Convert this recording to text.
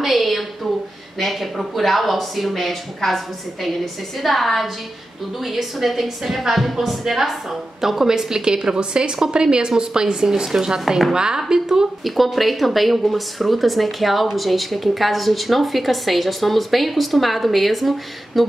Né, que é procurar o auxílio médico caso você tenha necessidade. Tudo isso, né, tem que ser levado em consideração. Então, como eu expliquei pra vocês, comprei mesmo os pãezinhos que eu já tenho hábito e comprei também algumas frutas, né, que é algo, gente, que aqui em casa a gente não fica sem, já somos bem acostumados mesmo. No